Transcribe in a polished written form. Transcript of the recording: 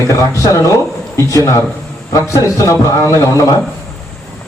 రక్షణను ఇచ్చిన్నారు. రక్షణ ఇస్తున్నప్పుడు ఆనందంగా ఉండమా?